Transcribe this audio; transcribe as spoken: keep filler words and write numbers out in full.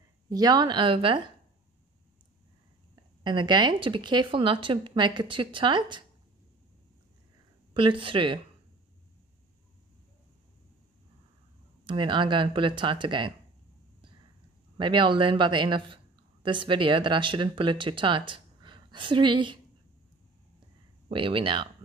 Yarn over, and again, to be careful not to make it too tight, pull it through. And then I go and pull it tight again. Maybe I'll learn by the end of this video that I shouldn't pull it too tight. Three. Where are we now?